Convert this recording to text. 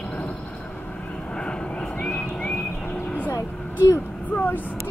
He's like, dude, bro.